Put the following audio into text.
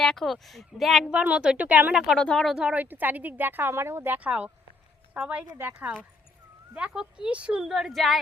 দেখো, দেখবার মতো, একটু ক্যামেরা করো, ধরো ধরো, একটু চারিদিক দেখাও, আমারও দেখাও, সবাইকে দেখাও। দেখো কি সুন্দর।